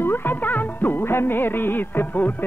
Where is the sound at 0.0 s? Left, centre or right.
Left.